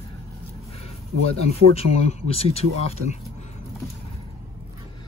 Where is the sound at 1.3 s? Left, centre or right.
Left.